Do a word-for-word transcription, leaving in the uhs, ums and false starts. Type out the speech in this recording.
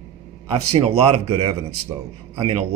I've seen a lot of good evidence, though. I mean, a